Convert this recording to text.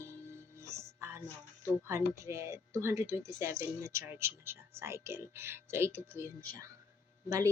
Is 200, 227 na charge na siya, cycle. So, ito po yun siya. Bali,